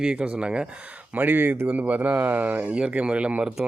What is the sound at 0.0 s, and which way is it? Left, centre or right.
Speech, right.